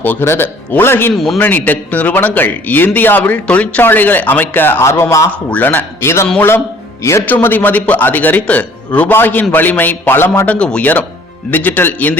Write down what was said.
போகிறது. உலகின் முன்னணி டெக் நிறுவனங்கள் இந்தியாவில் தொழிற்சாலைகளை அமைக்க ஆர்வமாக உள்ளன. இதன் மூலம் ஏற்றுமதி மதிப்பு அதிகரித்து ரூபாயின் வலிமை பல மடங்கு உயரும். டிஜிட்டல்.